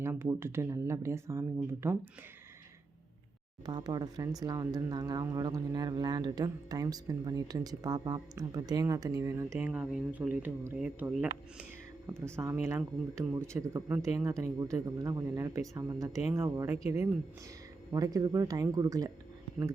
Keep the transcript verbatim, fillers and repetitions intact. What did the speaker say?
எல்லாம் போட்டுட்டு நல்லபடியாக சாமி கும்பிட்டோம். பாப்பாவோட ஃப்ரெண்ட்ஸ்லாம் வந்திருந்தாங்க. அவங்களோட கொஞ்சம் நேரம் விளையாண்டுட்டு டைம் ஸ்பெண்ட் பண்ணிகிட்டு இருந்துச்சு பாப்பா. அப்புறம் தேங்காய் தண்ணி வேணும், தேங்காய் வேணும்னு சொல்லிட்டு ஒரே தொல்லை. அப்புறம் சாமியெல்லாம் கும்பிட்டு முடிச்சதுக்கப்புறம் தேங்காய் தண்ணி கொடுத்ததுக்கப்புறம் தான் கொஞ்சம் நேரம் பேசாமல் இருந்தா. தேங்காய் உடைக்கவே உடைக்கிறதுக்கு கூட டைம் கொடுக்கல எனக்கு.